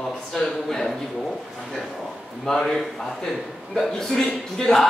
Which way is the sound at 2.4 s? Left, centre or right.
Centre.